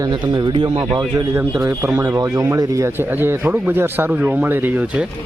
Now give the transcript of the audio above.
અને તમે વિડીયોમાં ભાવ જોઈ લીધા મિત્રો, એ પ્રમાણે ભાવ જોવા મળી રહ્યા છે. આજે થોડુંક બજાર સારું જોવા મળી રહ્યું છે.